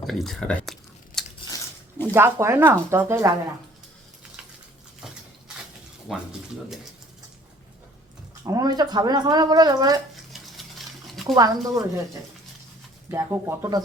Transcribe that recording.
তরকারি ছাড়াই। যা করে না তরকারি লাগে না। কোয়ান্টিটিও দেখ। আমার মেয়ে তো খাবে না খাবে না বলে এবারে খুব আনন্দ করে খেয়েছে। দেখো কতটা।